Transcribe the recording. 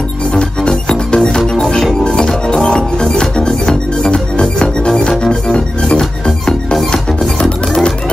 (no speech)